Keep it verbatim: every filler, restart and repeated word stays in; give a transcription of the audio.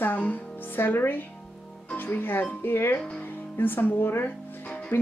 Some celery, which we have here, in some water. We